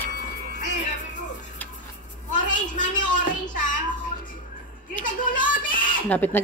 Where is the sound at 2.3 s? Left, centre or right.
Left.